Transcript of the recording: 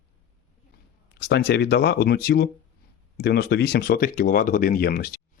Станція віддала 1,98 кВт годин ємності.